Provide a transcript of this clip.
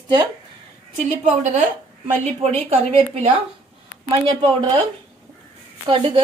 Chilli powder, മല്ലിപ്പൊടി, കറിവേപ്പില, മഞ്ഞൾ പൗഡർ, കടുക്.